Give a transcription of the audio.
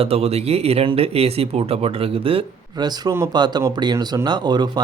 தொகுதிக்கு 2 AC பூட்டப்பட்டிருக்குது. Rest ரூமை பார்த்தோம் அப்படின்னு சொன்னால் ஒரு